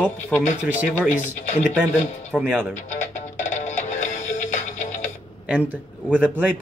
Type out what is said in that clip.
From each receiver is independent from the other. And with the play